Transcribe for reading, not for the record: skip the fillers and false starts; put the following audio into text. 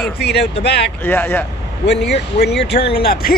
Feet out the back. When you're turning up here.